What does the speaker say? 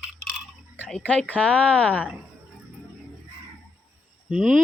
Khai, khai, khai.